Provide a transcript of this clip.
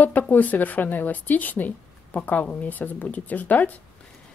Вот такой совершенно эластичный, пока вы месяц будете ждать.